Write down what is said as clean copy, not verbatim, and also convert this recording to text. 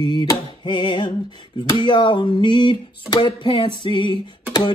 Need a hand, 'cause we all need Sweatpantsy. Put